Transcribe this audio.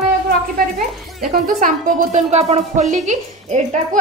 ରଖିପାରିବେ। ଦେଖନ୍ତୁ, ସାମ୍ପୋ ବୋତଲକୁ ଆପଣ ଖୋଲିକି ଏଟାକୁ।